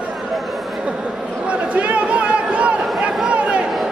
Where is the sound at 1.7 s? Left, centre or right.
Centre.